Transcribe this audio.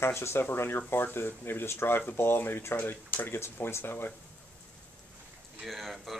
Conscious effort on your part to maybe just drive the ball, maybe try to get some points that way? Yeah, I thought.